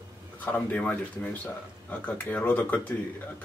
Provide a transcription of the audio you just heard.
Karam deemaa jirti mee ibsa akka qeerroo tokkotti? Akka.